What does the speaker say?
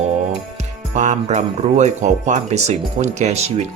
ความร่ำรวยขอความเป็นสิริมงคลแก่ชีวิต